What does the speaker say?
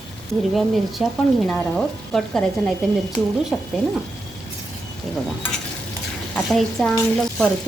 हिरव्या मिरच्या पण घेणार आहोत. कट करायचं नाही तर मिरची उडू शकते ना. हे बघा, आता हे चांगलं परतून.